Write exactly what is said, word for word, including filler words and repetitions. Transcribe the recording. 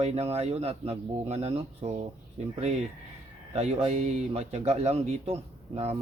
Na nga yun at nagbunga na, no. So siyempre tayo ay matyaga lang dito na.